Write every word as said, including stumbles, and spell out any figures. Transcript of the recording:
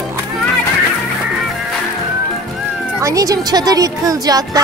Anneciğim çadır yıkılacak.